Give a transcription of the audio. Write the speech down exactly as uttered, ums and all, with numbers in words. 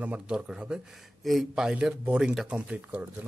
আমার দরকার হবে এই পাইলের বোরিংটা কমপ্লিট করার জন্য।